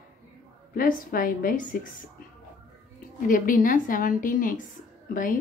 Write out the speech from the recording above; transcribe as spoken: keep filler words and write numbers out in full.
plus five by six. இது எப்படின்னா seventeen X by.